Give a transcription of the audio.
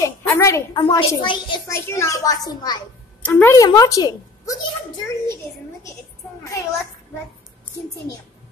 I'm ready. I'm watching. It's like you're not watching live. I'm ready. I'm watching. Look at how dirty it is, and look at it's torn. Okay, let's continue.